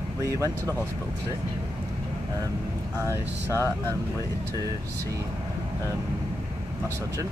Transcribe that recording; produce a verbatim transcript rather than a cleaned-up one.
We went to the hospital today. Um, I sat and waited to see um, my surgeon.